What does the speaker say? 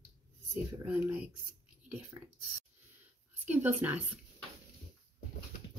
See if it really makes any difference. My skin feels nice.